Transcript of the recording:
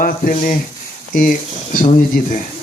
Вихователі і шановні діти.